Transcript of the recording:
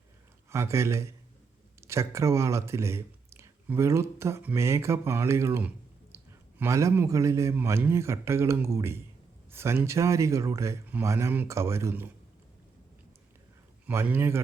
അകലെ ചക്രവാളത്തിലെ വെളുത്ത മേഘപാളികളും മലമുകളിലെ മഞ്ഞുകട്ടകളും കൂടി സഞ്ചാരികളുടെ മനം കവരുന്നു. മഞ്ഞ്.